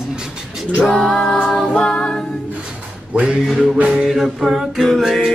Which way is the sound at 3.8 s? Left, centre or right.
Centre.